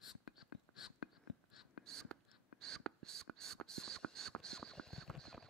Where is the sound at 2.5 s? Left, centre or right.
Right.